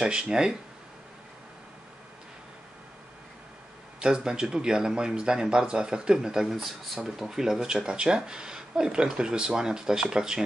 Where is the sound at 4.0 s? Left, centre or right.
Centre.